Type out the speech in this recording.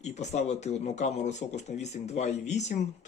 І поставити одну камеру з фокусною відстань 2,8.